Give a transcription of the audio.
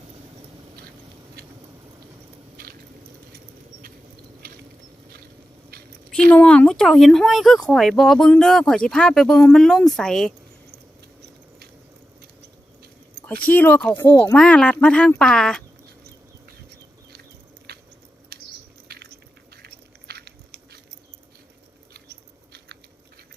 พี่น้องหมู่เจ้าเห็นฮอยคือข่อยบ่ เบิ่งเด้อ ข่อยสิพาไปเบิ่งว่ามันลงไส ข่อยขี่รถเข้าโคกมา ลัดมาทางป่า